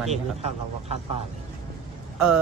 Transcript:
เหตุนี้ครับเราว่าคาดว่าอะไร